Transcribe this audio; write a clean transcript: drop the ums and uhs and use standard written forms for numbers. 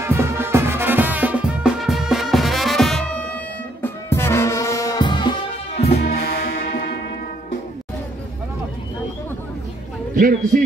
Claro que sí.